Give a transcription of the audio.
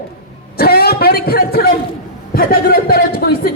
저 머리카락처럼 바닥으로 떨어지고 있을.